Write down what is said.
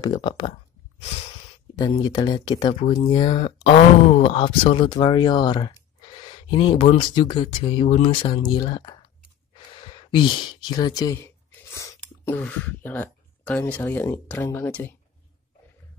Gak apa-apa. Dan kita lihat kita punya, oh, Absolute Warrior. Ini bonus juga cuy, bonusan gila. Wih, gila cuy. Gila. Kalian bisa lihat nih, keren banget cuy.